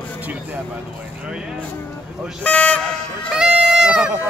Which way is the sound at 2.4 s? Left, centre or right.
Left.